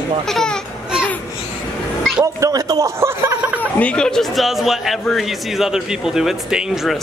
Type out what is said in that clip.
Oh, don't hit the wall. Nico just does whatever he sees other people do. It's dangerous.